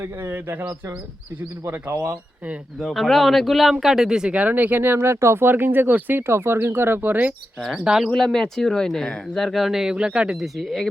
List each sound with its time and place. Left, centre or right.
0.3 s speech: right
2.7 s speech: centre; by 7.3 s right
7.6 s speech: centre
8.1 s speech: centre
10.3 s speech: centre